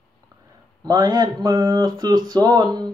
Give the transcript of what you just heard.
Mayat mesusun.